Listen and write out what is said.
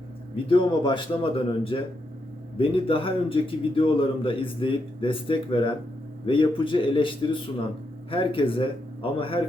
Videoma başlamadan önce beni daha önceki videolarımda izleyip destek veren ve yapıcı eleştiri sunan herkese ama her